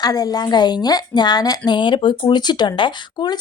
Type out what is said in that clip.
അതെല്ലാം കഴിഞ്ഞ് ഞാൻ നേരെ പോയി കുളിച്ചിട്ടുണ്ട്.